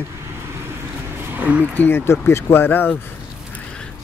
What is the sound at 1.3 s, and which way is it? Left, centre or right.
Speech, right.